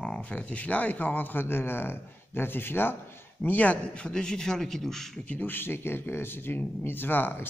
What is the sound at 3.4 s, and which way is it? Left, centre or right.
A man's voice, left.